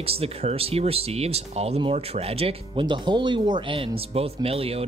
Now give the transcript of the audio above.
Makes the curse he receives all the more tragic. When the Holy War ends, both Meliodas